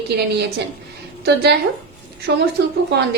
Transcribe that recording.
কিনে নিয়েছেন। তো যাই হোক, সমস্ত উপকরণ।